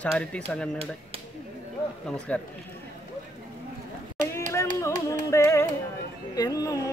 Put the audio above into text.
Charity സംഘടനയുടെ നമസ്കാരം. എന്നുമുണ്ടേ എന്നും.